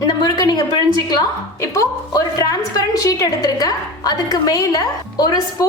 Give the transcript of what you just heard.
இந்த முறுக்கை நீங்க பிழிஞ்சிக்கலாம். இப்போ ஒரு டிரான்ஸ்பரண்ட் ஷீட் எடுத்திருக்கேன். அதுக்கு மேல ஒரு ஸ்பூன்.